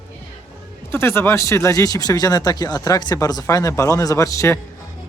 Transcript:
Tutaj zobaczcie, dla dzieci przewidziane takie atrakcje, bardzo fajne, balony, zobaczcie.